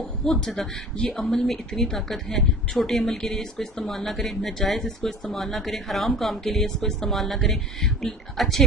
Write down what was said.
बहुत ज़्यादा ये अमल में इतनी ताकत है, छोटे अमल के लिए इसको इस्तेमाल ना करें, नाजायज़ इसको इस्तेमाल ना करें, हराम काम के लिए इसको इस्तेमाल ना करें, अच्छे।